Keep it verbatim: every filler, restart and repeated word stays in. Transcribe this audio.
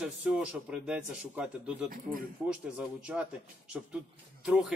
Всього, що прийдеться шукати додаткові кошти, залучати, щоб тут трохи.